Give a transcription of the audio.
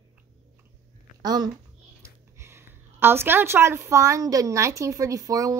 I was gonna try to find the 1934